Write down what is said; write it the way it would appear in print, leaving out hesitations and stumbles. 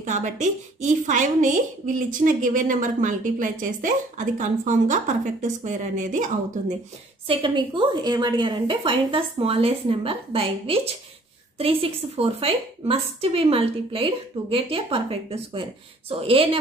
కాబట్టి ఈ 5ని వీళ్ళు ఇచ్చిన గివెన్ నెంబర్కి మల్టిప్లై చేస్తే అది కన్ఫామ్గా పర్ఫెక్ట్ స్క్వేర్ అనేది అవుతుంది. సో ఇక్కడ మీకు ఏమడిగారంటే find the smallest number by which 3645 must be multiplied to get a perfect square. So A.